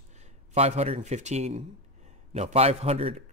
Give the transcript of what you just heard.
515, no, 500.